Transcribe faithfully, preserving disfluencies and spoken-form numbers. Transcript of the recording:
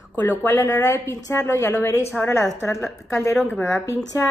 Con lo cual, a la hora de pincharlo, ya lo veréis ahora la doctora Calderón que me va a pinchar.